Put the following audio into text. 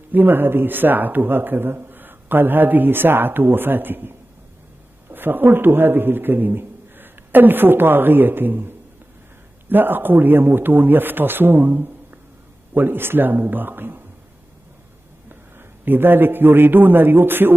لما هذه الساعة هكذا؟ قال: هذه ساعة وفاته. فقلت هذه الكلمة: ألف طاغية، لا أقول يموتون، يفطسون، والإسلام باق. لذلك يريدون ليطفئوا.